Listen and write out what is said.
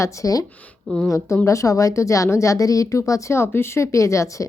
আছে, তোমরা সবাই তো জানো, যাদের ইউটিউব আছে অবশ্যই পেজ আছে।